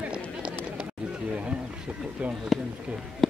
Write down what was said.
Kitie ja' xepo'teon jachum que.